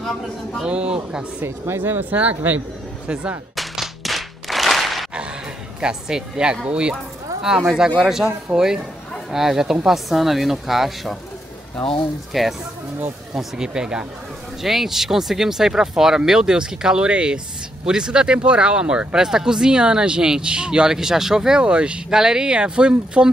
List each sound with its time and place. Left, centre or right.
0.7 s speech: centre
1.4 s speech: right
3.5 s clapping: centre
5.8 s speech: centre
12.3 s speech: centre